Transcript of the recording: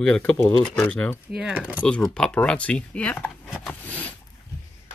We got a couple of those pairs now. Yeah. Those were paparazzi. Yep.